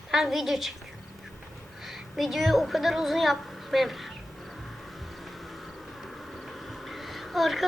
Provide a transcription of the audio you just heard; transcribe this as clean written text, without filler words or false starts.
Ben video çekiyorum. Videoyu o kadar uzun yapmadım Ebrar.